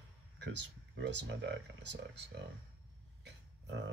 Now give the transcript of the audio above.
Because the rest of my diet kind of sucks. So.